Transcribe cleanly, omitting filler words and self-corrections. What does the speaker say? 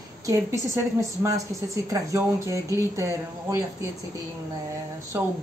Και επίσης έδειχνε στις μάσκες έτσι κραγιόν και glitter, όλη αυτή έτσι την show.